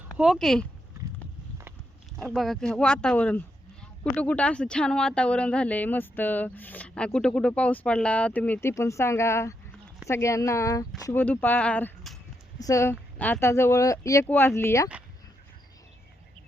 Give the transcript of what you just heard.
हो की. बघा वातावरण कुठं कुठं असं छान वातावरण झालंय मस्त. कुठं कुठं पाऊस पडला तुम्ही ते पण सांगा. सगळ्यांना शुभ दुपार. असं आता जवळ 1 वाजली या.